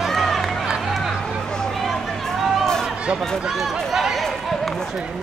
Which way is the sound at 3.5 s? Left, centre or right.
Centre.